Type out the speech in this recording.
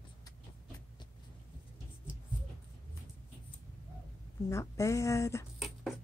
Not bad.